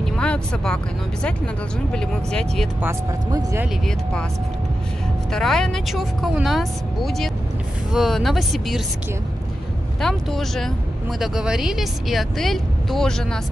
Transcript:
Принимают собакой, но обязательно должны были мы взять ветпаспорт. Мы взяли ветпаспорт. Вторая ночевка у нас будет в Новосибирске. Там тоже мы договорились, и отель тоже нас